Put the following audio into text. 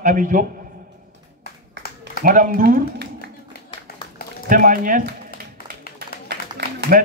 Ami Diop. Madame Ndour, c'est ma nièce.